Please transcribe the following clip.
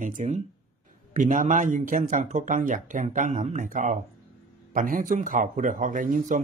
ၼႆၸိုင် ပီၼႃႈမႃး ယိင်ႈၶႅၼ်းၸၢင်ႈထူပ်းတၢင်းယၢပ်ႇထႅင်ႈတင်းၼမ်ၼႆၶႃႈဢေႃႈ။ ပၼ်ႁႅင်းၸုမ်းၶၢဝ်ႇၽူႈတွႆႇႁွၵ်ႈလႄႈ ယိၼ်းၸူမ်း။